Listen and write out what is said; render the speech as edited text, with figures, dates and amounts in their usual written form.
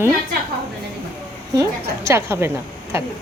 চা খাবে না, থাক।